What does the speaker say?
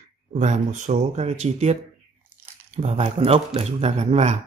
Và một số các cái chi tiết và vài con ốc để chúng ta gắn vào.